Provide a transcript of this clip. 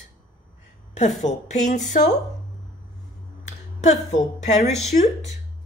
P for pencil. P for parachute.